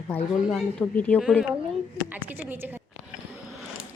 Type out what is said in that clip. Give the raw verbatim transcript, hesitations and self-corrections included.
ভাই বললো, আমি তো ভিডিও করে আজকে তো নিচে।